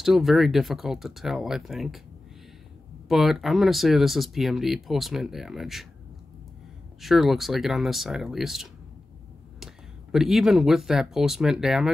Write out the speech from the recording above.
Still very difficult to tell, I think. But I'm going to say this is PMD, post-mint damage. Sure looks like it on this side at least. But even with that post-mint damage,